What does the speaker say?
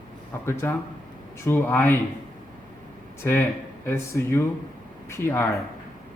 앞글자 주 I 제 S U P R.